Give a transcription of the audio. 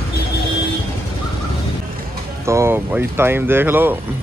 तो भाई टाइम देख लो।